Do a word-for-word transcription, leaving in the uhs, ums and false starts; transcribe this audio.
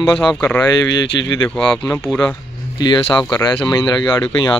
लंबा साफ कर रहा है ये चीज़ भी देखो आप ना, पूरा क्लियर साफ कर रहा है ऐसे महिंद्रा की गाड़ी को यहाँ।